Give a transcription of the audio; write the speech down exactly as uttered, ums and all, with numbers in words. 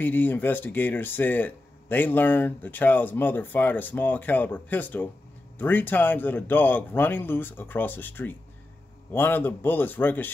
P D investigators said they learned the child's mother fired a small caliber pistol three times at a dog running loose across the street. One of the bullets ricocheted.